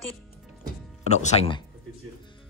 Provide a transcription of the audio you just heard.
Đậu xanh mày.